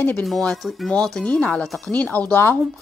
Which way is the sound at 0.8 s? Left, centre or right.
Centre.